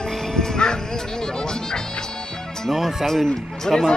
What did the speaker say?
No saben, está más.